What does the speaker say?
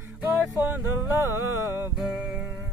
I found a lover.